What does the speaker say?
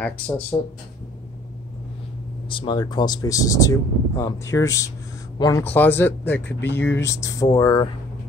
Access it. Some other crawl spaces too. Here's one closet that could be used for